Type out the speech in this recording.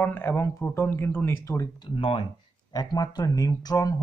এবং প্রোটন কিন্তু নিস্তড়িত নয়, একমাত্র নিউট্রন।